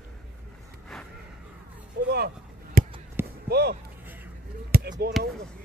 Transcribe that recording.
Opa! Bo! È buona una.